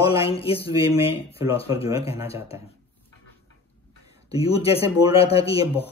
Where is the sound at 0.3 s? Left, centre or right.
Centre.